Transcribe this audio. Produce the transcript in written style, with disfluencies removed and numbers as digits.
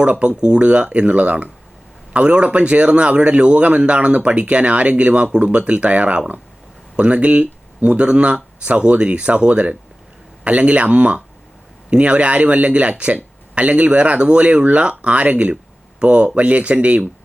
അവരോടൊപ്പം കൂടുക എന്നുള്ളതാണ്. അവരോടൊപ്പം ചേർന്ന് അവരുടെ ലോകം എന്താണെന്ന് പഠിക്കാൻ ആരെങ്കിലും ആ കുടുംബത്തിൽ തയ്യാറാവണം. ഒന്നെങ്കിൽ മുതിർന്ന സഹോദരി, സഹോദരൻ, അല്ലെങ്കിൽ അമ്മ, ഇനി അവരാരുമല്ലെങ്കിൽ അച്ഛൻ, അല്ലെങ്കിൽ വേറെ അതുപോലെയുള്ള ആരെങ്കിലും, ഇപ്പോൾ വല്യച്ഛന്റെയും.